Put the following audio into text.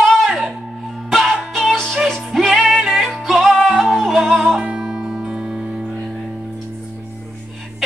Потушить нелегко.